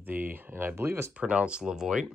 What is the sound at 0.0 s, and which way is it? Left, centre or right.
Speech, right.